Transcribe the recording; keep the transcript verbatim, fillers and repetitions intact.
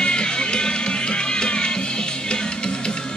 (no speech)